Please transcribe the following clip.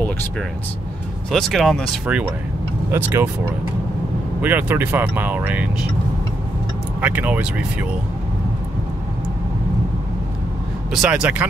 Experience. So let's get on this freeway. Let's go for it. We got a 35-mile range. I can always refuel. Besides, I kind